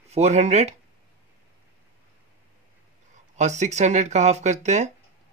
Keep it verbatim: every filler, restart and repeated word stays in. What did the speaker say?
Four hundred और six hundred का half करते हैं।